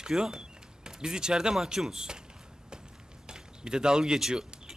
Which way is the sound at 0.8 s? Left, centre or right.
Centre.